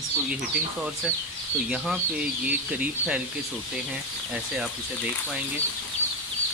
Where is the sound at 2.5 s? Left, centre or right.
Centre.